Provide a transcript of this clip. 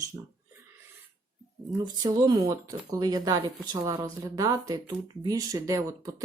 Ну, в цілому, от, коли я далі почала розглядати, тут більше йде от по